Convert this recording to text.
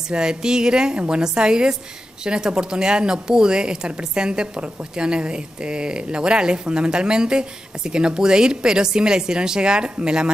Ciudad de Tigre, en Buenos Aires. Yo en esta oportunidad no pude estar presente por cuestiones laborales fundamentalmente, así que no pude ir, pero sí me la hicieron llegar, me la